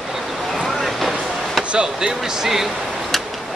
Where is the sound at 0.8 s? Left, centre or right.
Centre.